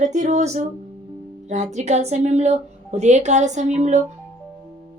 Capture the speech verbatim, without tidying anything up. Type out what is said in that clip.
ప్రతిరోజు రాత్రికాల సమయంలో, ఉదయకాల సమయంలో.